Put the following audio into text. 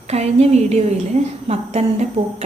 കഴിഞ്ഞ വീഡിയോയിൽ മത്തന്റെ പൂക്കൾ.